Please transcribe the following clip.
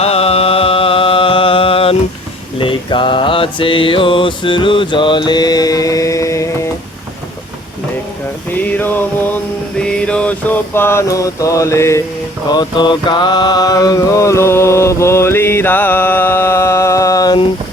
লেখা আছে অশ্রু জলে, লেখা তীর মন্দির সোপান তলে, কত কাল হলো বলিদান।